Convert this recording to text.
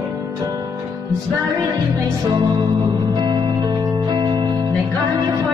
It's buried in my soul, like.